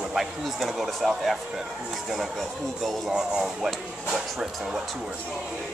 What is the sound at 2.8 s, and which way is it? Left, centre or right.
Speech, centre.